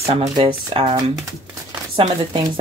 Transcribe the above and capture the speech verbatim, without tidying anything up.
Some of this, um, some of the things.